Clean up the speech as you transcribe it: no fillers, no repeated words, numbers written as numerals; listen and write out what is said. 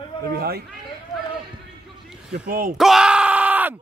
Louis Hay. Good ball. Go on!